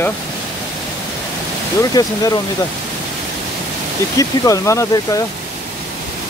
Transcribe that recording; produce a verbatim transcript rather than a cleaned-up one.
이렇게 해서 내려옵니다. 이 깊이가 얼마나 될까요?